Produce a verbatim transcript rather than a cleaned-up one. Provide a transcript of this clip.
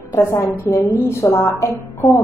Presenti nell'isola e come